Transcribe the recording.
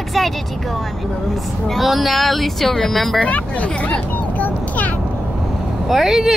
Excited to go on it. Well, now at least you'll remember. Go cat. Why are you